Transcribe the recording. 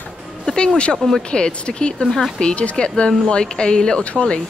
The thing with shopping with kids, to keep them happy, just get them like a little trolley.